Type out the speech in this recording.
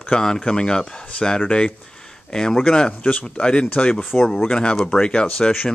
Con coming up Saturday. And we're going to just, I didn't tell you before, but we're going to have a breakout session.